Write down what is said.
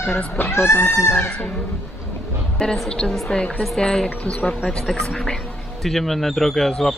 Teraz pod wodą tym bardziej. Teraz jeszcze zostaje kwestia, jak tu złapać taksówkę. Idziemy na drogę złapać.